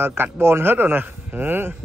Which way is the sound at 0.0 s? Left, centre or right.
Centre.